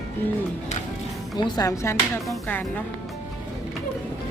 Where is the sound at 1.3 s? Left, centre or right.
Centre.